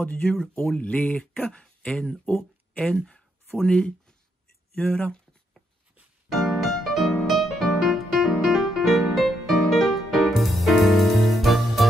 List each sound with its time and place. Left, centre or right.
0.2 s speech: centre
0.7 s speech: centre
2.2 s a sound: left
3.6 s speech: centre
4.8 s speech: left
6.3 s music: centre